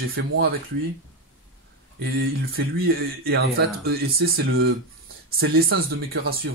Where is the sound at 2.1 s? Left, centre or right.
Right.